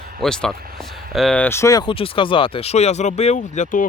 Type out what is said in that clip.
Ось так. Що я хочу сказати? Що я зробив для того,